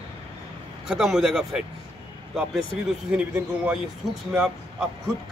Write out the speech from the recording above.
ख़त्म हो जाएगा फैट। तो आप सभी दोस्तों से निवेदन करूँगा, ये सूक्ष्म आप खुद।